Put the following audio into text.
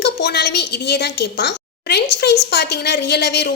எங்கே போனாலுமே இதையே தான் கேட்பான். ஃப்ரெஞ்ச் ஃப்ரைஸ் பார்த்தீங்கன்னா ரியலாகவே.